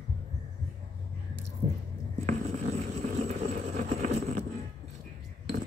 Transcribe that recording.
(no speech)